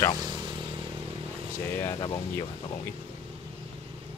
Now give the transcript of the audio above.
Trồng sẽ ra bông nhiều hoặc là bông ít.